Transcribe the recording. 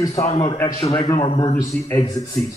Was talking about extra legroom or emergency exit seats.